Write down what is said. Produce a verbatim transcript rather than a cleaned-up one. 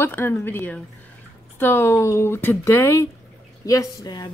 With another video. So today, yesterday, I